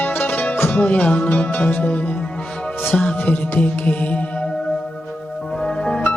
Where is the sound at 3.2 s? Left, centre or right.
Left.